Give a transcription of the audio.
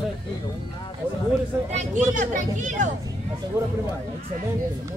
Tranquilo, tranquilo. Asegura primero. Excelente.